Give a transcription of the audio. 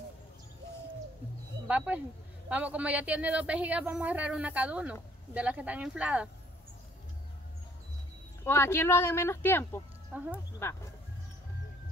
Va pues, vamos, como ya tiene dos vejigas, vamos a agarrar una cada uno, de las que están infladas. O a quien lo haga en menos tiempo. Ajá. Va.